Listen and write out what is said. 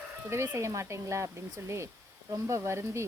உதவி செய்ய மாட்டீங்களா அப்படின்னு சொல்லி ரொம்ப வருந்தி.